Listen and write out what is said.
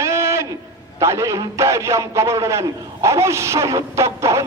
তাহলে interim government অবশ্যই উদ্যোগ গ্রহণ।